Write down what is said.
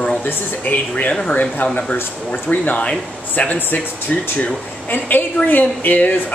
This is Adrian. Her impound number is 439-7622. And Adrian is